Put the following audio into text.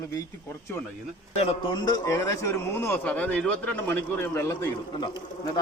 Wait കുറച്ചുകൊണ്ടാണ് ചെയ്യുന്നത്. തൊണ്ട് ഏകദേശം ഒരു 3 ദിവസം, അതായത് 72 മണിക്കൂർ ഞാൻ വെള്ളത്തിൽ ഇടും കണ്ടോ. എന്നിട്ട്.